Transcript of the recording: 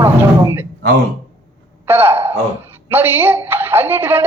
ఒక చోట ఉంది. అవును కదా. అవును. మరి అన్నిటికంటే.